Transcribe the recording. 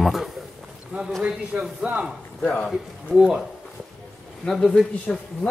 Надо зайти сейчас в замок. Да. Вот. Надо зайти сейчас в